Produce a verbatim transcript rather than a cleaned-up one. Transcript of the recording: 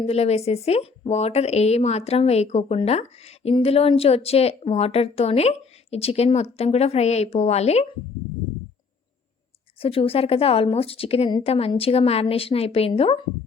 ఇందులో వేసేసి వాటర్ ఏ మాత్రం వేయకోకుండా ఇందులోంచి వచ్చే వాటర్తోనే ఈ చికెన్ మొత్తం కూడా ఫ్రై అయిపోవాలి. సో చూసారు కదా, ఆల్మోస్ట్ చికెన్ ఎంత మంచిగా మ్యారినేషన్ అయిపోయిందో.